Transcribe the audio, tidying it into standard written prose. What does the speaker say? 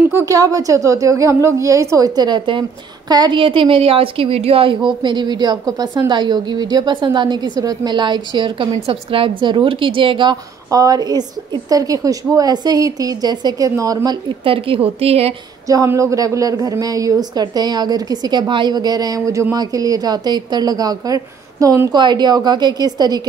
इनको क्या बचत होती होगी, हम लोग यही सोचते रहते हैं। खैर ये थी मेरी आज की video. I hope मेरी वीडियो आपको पसंद आई होगी। वीडियो पसंद आने की सूरत में like, share, comment, subscribe ज़रूर कीजिएगा। और इस इत्र की खुशबू ऐसे ही थी जैसे कि नॉर्मल इत्र की होती है जो हम लोग रेगुलर घर में यूज़ करते हैं। या अगर किसी के भाई वगैरह हैं वो जुम्मा के लिए जाते हैं इत्र लगाकर, तो उनको आइडिया होगा कि किस तरीके।